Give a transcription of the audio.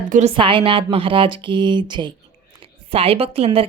సద్గురు సాయినాథ్ మహారాజ్కి జై. సాయి భక్తులందరికీ.